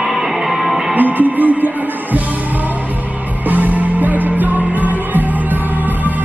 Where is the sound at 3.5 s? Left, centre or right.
Right.